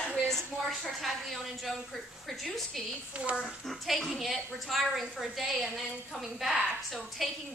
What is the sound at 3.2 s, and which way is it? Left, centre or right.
Speech, right.